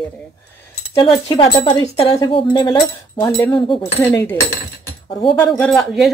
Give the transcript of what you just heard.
रहे हैं। चलो अच्छी बात है, पर इस तरह से वो अपने मतलब मोहल्ले में उनको घुसने नहीं दे रहे। और वो पर उधर ये।